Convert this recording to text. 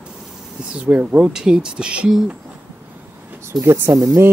This is where it rotates the chute. So we'll get some in there.